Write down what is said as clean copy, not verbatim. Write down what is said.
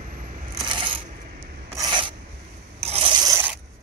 (no speech)